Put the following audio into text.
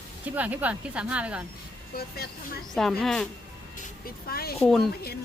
คิดก่อนคิดก่อนคิด35ไปก่อน เปิดแฟลชทำไม 35 ปิดไฟ คูณ ไม่เห็น